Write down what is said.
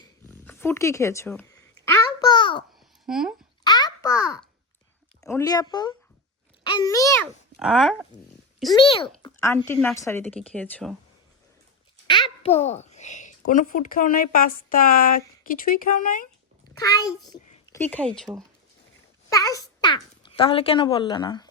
Food কি খেয়েছো? Apple. Hmm? Apple. Only apple? And milk. R? Milk. আন্টির নার্সারিতে কি খেয়েছো? Apple. কোনো ফুড খাও নাই? পাস্তা কিছুই খাও নাই? খাইছি। কি খাইছো? Pasta. তাহলে কেন বললে না?